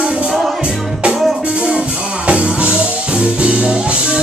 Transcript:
For him.